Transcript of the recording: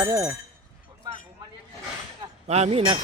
เด้อ ว่ามีนัก